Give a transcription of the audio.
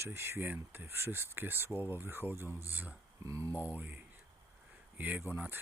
Święty, wszystkie słowa wychodzą z moich Jego.